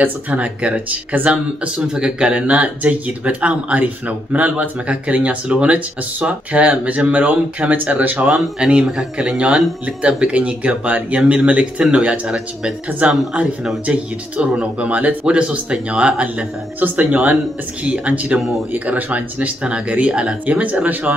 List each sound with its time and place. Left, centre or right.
0.0 s speech: right